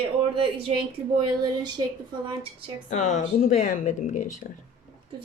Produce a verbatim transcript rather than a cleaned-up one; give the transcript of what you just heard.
Orada renkli boyaların şekli falan çıkacak sanmıştım. Aa, bunu beğenmedim gençler.